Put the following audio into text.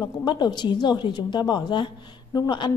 Nó cũng bắt đầu chín rồi thì chúng ta bỏ ra. Lúc nó ăn.